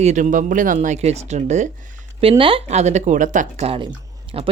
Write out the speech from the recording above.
ഇരുമ്പമ്പുളി നന്നാക്കി വെച്ചിട്ടുണ്ട്. പിന്നെ അതിന്റെ കൂടെ തക്കാളി. അപ്പോൾ